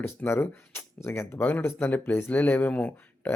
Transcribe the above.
నడుస్తున్నారు. నిజంగా ఎంత బాగా నడుస్తుందండి, ప్లేస్లే లేవేమో.